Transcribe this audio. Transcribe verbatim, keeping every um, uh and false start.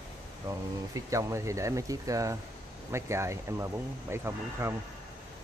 Còn phía trong thì để mấy chiếc uh, máy cày M bốn bảy không bốn không.